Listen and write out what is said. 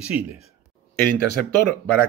Misiles. El interceptor Barak.